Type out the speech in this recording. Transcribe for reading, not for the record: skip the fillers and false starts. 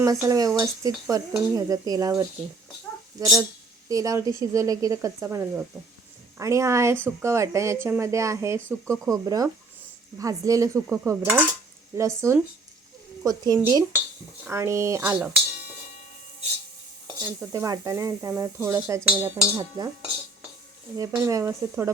मसाला व्यवस्थित परतून घ्यायचा तेलावरती. जरा तेलावरती शिजवलं की ते कच्चापणा जातो. आणि हा आहे सुकं वाटण. याच्यामध्ये आहे सुकं खोबरं, भाजलेलं सुकं खोबरं, लसूण, कोथिंबीर आणि आलं. त्यांचं ते वाटण आहे, त्यामुळे थोडंसं याच्यामध्ये आपण घातलं. हे पण व्यवस्थित थोडं.